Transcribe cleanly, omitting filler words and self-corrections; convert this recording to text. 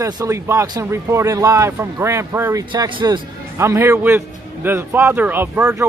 Elite Boxing reporting live from Grand Prairie, Texas. I'm here with the father of Vergil